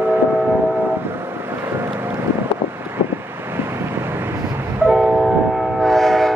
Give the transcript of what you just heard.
(no speech)